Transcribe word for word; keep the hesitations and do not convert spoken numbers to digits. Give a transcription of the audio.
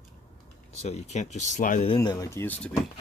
So you can't just slide it in there like it used to be.